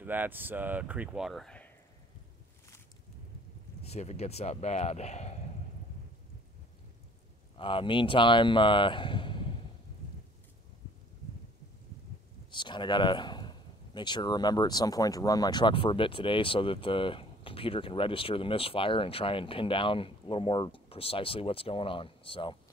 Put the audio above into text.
That's creek water. See if it gets that bad. Meantime, just kind of got to make sure to remember at some point to run my truck for a bit today so that the computer can register the misfire and try and pin down a little more precisely what's going on. So.